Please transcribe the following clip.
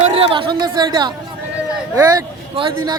ভাষণ দিচ্ছে এটা এই কয়দিন।